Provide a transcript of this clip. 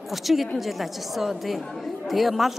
30 хэдэн жил ажилласан тий. Тэгээ мал.